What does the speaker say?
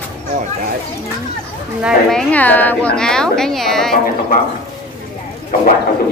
Đây bán quần áo cả nhà ơi.